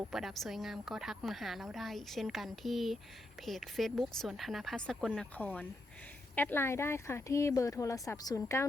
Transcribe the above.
กประดับสวยงามก็ทักมาหาเราได้อีกเช่นกันที่เพจ Facebook สวนธนพัฒน์สกลนคร add ไลน์ได้ค่ะที่เบอร์โทรศัพท์